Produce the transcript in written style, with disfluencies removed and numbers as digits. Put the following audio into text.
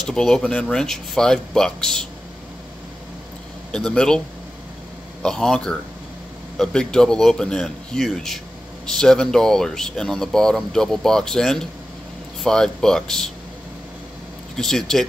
Adjustable open end wrench, $5. In the middle, a honker, a big double open end, huge, $7. And on the bottom, double box end, $5. You can see the tape.